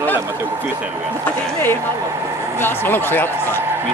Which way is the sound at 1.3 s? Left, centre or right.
Left.